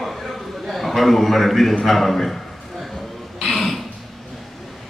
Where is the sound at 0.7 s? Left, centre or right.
Centre.